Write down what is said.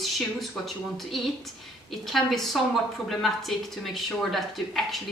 Choose what you want to eat, it can be somewhat problematic to make sure that you actually